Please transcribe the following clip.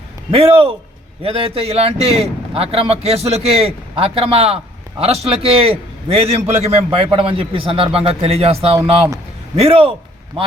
మీరు ఏదైతే ఇలాంటి అక్రమ కేసులకి, అక్రమ అరెస్టులకి, వేధింపులకి మేము భయపడమని చెప్పి సందర్భంగా తెలియజేస్తూ ఉన్నాం. మీరు మా